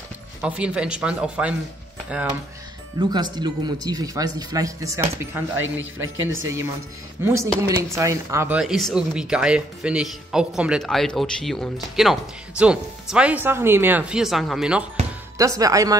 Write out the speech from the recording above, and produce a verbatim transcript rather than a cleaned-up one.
Auf jeden Fall entspannt, auch vor allem ähm, Lukas die Lokomotive, ich weiß nicht, vielleicht ist ganz bekannt eigentlich, vielleicht kennt es ja jemand. Muss nicht unbedingt sein, aber ist irgendwie geil, finde ich. Auch komplett alt, O G und genau. So, zwei Sachen, nee, mehr, vier Sachen haben wir noch. Das wäre einmal